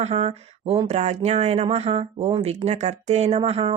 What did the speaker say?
ఓం ప్రాజ్ఞాయ నమః. ఓం విఘ్నకర్తే నమః.